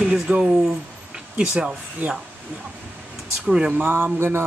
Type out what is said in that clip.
Can just go yourself. Yeah. Screw them. I'm gonna.